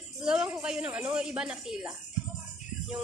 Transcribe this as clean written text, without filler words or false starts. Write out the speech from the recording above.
Gawan ko kayo ng ano, iba na tila. Yung